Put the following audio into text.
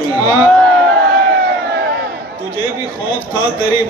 तुझे भी खौफ था तेरी।